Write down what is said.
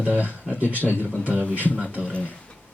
ಅಧ್ಯಕ್ಷರಾಗಿರುವಂಥ ವಿಶ್ವನಾಥ್ ಅವರೇ.